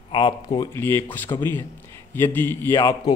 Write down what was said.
आपको लिए खुशखबरी है। यदि ये आपको